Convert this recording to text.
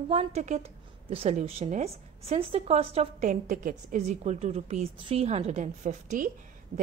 1 ticket. The solution is, since the cost of 10 tickets is equal to rupees 350,